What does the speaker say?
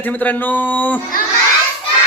मित्रांनो.